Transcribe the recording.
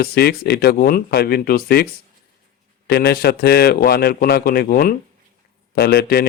6, এটা গুণ 5 ইন্টু 6, 10-এর সাথে ওয়ানের কোনাকুনি গুণ, তাহলে 10।